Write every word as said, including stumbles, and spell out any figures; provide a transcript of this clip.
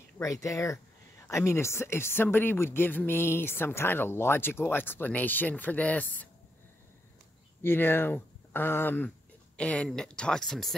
Right there. I mean, if, if somebody would give me some kind of logical explanation for this, you know, um, and talk some sense.